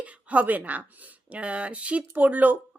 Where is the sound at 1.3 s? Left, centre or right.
Right.